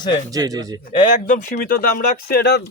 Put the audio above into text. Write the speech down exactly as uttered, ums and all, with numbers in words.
জি জি জি একদম সীমিত দাম রাখছে এটা।